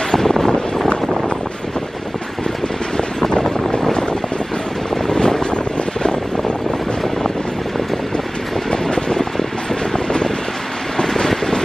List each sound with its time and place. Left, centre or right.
0.1 s wind: centre
3.0 s vehicle: left
5.0 s vehicle: left
8.6 s vehicle: left